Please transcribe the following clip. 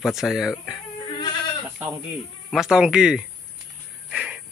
Buat saya. Mas Tongki. Mas Tongki.